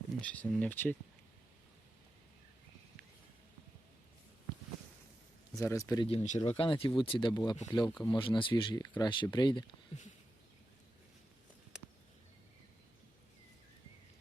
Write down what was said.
Ні, щось він не вчить. Зараз передіну червака на тій вудці, де була покльовка, може, на свіжий краще прийде.